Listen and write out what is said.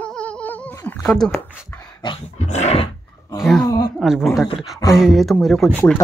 कर दो क्या आज उल्टा कर। अरे ये तो मेरे को उल्टा।